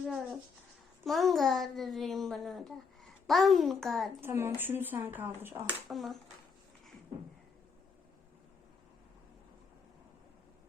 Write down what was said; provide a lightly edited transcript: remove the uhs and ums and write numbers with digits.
Ben kaldırayım bunu da. Ben kaldırayım. Tamam, şunu sen kaldır. Al. Ama.